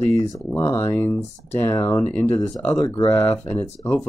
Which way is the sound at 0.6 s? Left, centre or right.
Left.